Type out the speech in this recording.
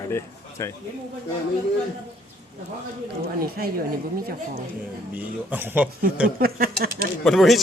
เด้ใช่ โอ้อันนี้ใครอยู่อันนี้บ่มีเจ้าของ เออบีอยู่ เอ้า มันบ่มี